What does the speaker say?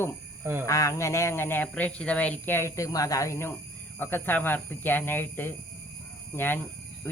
അങ്ങനെ അങ്ങനെ പ്രേക്ഷിത വേലയ്ക്കായിട്ട് മാതാവിനും ഒക്കെ സമർപ്പിക്കാനായിട്ട് ഞാൻ.